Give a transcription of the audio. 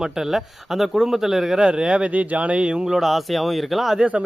மட்டும் இல்லை, அந்த குடும்பத்தில் இருக்கிற ரேவதி, ஜானகி இவங்களோட ஆசையாகவும் இருக்கலாம். அதே சமயம்.